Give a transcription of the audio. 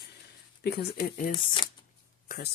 Because it is Christmas.